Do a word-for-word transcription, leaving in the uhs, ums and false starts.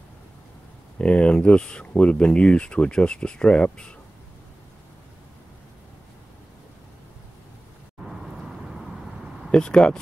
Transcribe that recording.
And this would have been used to adjust the straps. It's got